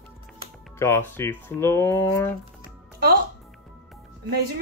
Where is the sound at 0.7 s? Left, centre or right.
Centre.